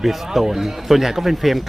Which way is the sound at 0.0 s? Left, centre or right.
Centre.